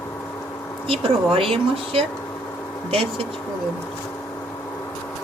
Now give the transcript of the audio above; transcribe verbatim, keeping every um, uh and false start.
І проварюємо ще десять хвилин.